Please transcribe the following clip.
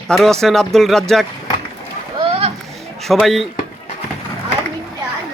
আরও আছেন আব্দুল রাজ্জাক। সবাই।